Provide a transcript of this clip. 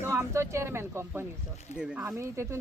तो आमचो चेअरमॅन कंपनीचो. आमी तेतून.